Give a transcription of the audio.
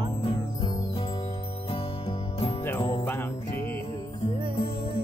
They all found Jesus.